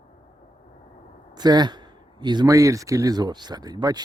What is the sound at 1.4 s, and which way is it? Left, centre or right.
Speech, centre.